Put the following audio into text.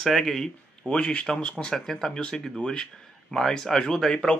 Segue aí. Hoje estamos com 70 mil seguidores, mas ajuda aí para o